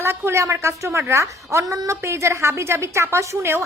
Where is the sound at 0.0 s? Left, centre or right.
Right.